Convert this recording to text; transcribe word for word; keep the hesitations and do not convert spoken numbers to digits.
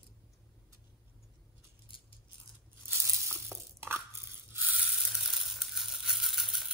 (no speech)